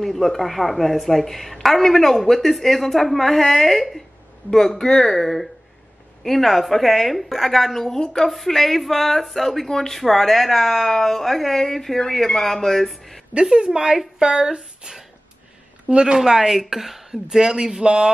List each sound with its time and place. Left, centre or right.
0.0 s a woman's voice: centre
4.5 s a woman's voice: centre
5.1 s a woman's voice: centre
13.3 s speech: right
16.3 s speech: centre
16.5 s a woman's voice: centre
17.1 s speech: centre